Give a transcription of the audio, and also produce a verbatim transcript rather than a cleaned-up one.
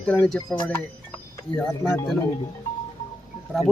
అని చెప్పబడే ఈ ఆత్మహత్యలు.